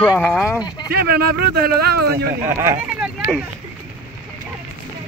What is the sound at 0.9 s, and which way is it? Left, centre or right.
Speech, right.